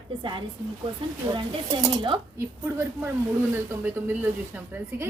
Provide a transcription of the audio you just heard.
శారీస్ మీకోసం ప్యూర్ అంటే సెమీలో. ఇప్పుడు వరకు మనం 399లో చూసినాం ఫ్రెండ్స్. ఇక.